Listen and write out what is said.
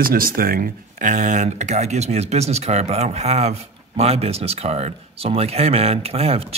Business thing, and a guy gives me his business card, but I don't have my business card. So I'm like, hey man, can I have